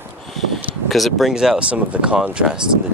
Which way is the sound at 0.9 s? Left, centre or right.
Centre.